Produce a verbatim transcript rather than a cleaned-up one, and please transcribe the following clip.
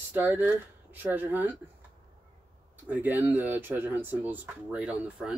Starter treasure hunt. Again, the treasure hunt symbol's right on the front.